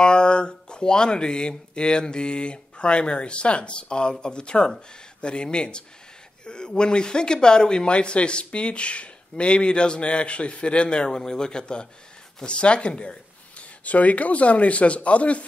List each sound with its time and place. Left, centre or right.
0.0 s speech: left
13.8 s speech: left